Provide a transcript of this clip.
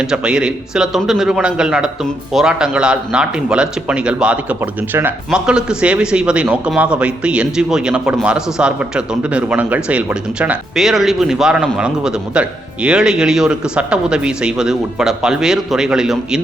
என்ற பெயரில் சில தொண்டு நிறுவனங்கள் நடத்தும் போராட்டங்களால் நாட்டின் வளர்ச்சிப் பணிகள் பாதிக்கப்படுகின்றன. மக்களுக்கு சேவை செய்வதை நோக்கமாக வைத்து NGO எனப்படும் அரசு சார்பற்ற தொண்டு நிறுவனங்கள் செயல்படுகின்றன. பேரழிவு நிவாரணம் வழங்குவது முதல் ஏழை எளியோருக்கு சட்ட உதவி செய்வது உட்பட பல்வேறு துறைகளிலும் இந்த